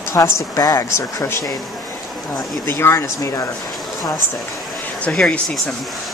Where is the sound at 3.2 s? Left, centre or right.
Left.